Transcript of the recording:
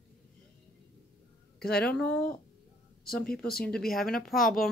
Because I don't know, some people seem to be having a problem.